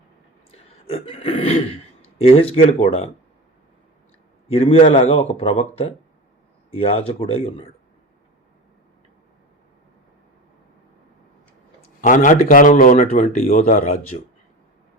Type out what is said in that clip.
యెహెజ్కేలు కూడా యిర్మీయాలాగా ఒక ప్రవక్త యాజకుడై ఉన్నాడు. ఆనాటి కాలంలో ఉన్నటువంటి యూదా రాజ్యం.